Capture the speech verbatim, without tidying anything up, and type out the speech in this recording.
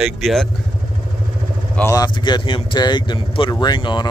Tagged yet. I'll have to get him tagged and put a ring on him.